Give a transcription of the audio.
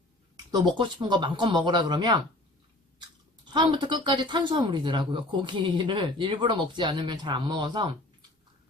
너 먹고 싶은 거 마음껏 먹으라 그러면 처음부터 끝까지 탄수화물이더라고요. 고기를 일부러 먹지 않으면 잘 안 먹어서.